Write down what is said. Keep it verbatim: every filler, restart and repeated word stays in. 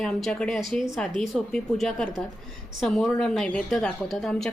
आमच्याकडे अशी साधी सोपी पूजा करतात, समोर नैवेद्य दाखवतात. आमच्या.